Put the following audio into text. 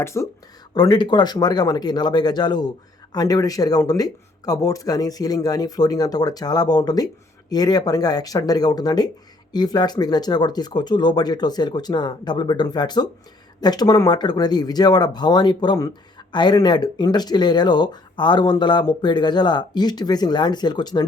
Flats రెండింటికి కూడా సుమారుగా మనకి 40 గజాలు అన్డివైడెడ్ షేర్గా ఉంటుంది. కబోర్డ్స్ కానీ, సీలింగ్ కానీ, ఫ్లోరింగ్ అంతా కూడా చాలా బాగుంటుంది. ఏరియా పరంగా ఎక్స్ట్రాడినరీగా ఉంటుందండి. ఈ ఫ్లాట్స్ మీకు నచ్చినా కూడా తీసుకోవచ్చు. లో బడ్జెట్లో సేల్కి వచ్చిన double bedroom flats. Next మనం మాట్లాడుకునేది Vijayawada Bhavanipuram iron yard industrial ఏరియాలో 637 గజాల east facing land సేల్కి వచ్చిందండి.